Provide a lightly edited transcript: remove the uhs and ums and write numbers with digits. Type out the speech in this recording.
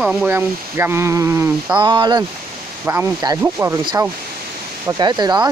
Ông gầm to lên và ông chạy hút vào rừng sâu. Và kể từ đó.